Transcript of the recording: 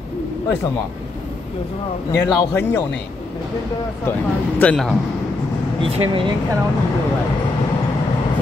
为什么？有什么好？你的老朋友呢？每天都要上班。对，真的哈。以前每天看到你，对不对？